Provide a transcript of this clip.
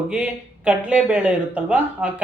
ಹೋಗಿ ಕಡಲೆಬೇಳೆ ಇರುತ್ತಲ್ವ, ಆ.